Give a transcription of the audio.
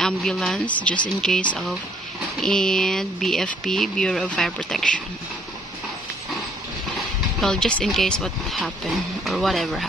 Ambulance, just in case of, and BFP, Bureau of Fire Protection. Well, just in case what happened or whatever happened.